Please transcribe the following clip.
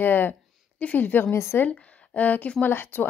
اللي فيه ال vermicelle. كيف ما لاحظتوا.